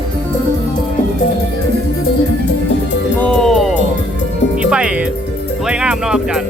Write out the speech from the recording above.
โอ้ มีไฟสวยงามเนาะครับอาจารย์